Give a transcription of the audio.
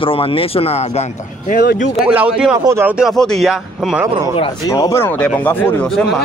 Magnesio en la garganta. Tiene dos yucas. La última foto y ya. Hermano, pero no te pongas furioso, hermano.